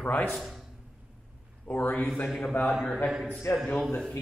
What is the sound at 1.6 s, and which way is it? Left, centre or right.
Speech, left.